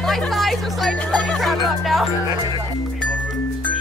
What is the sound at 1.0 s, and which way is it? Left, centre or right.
Speech, centre.